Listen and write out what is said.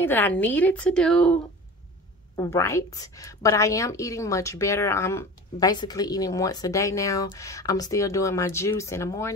That I needed to do right, but I am eating much better. I'm basically eating once a day now. I'm still doing my juice in the morning.